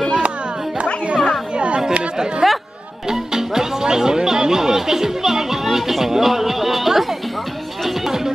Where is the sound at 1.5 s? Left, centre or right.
Right.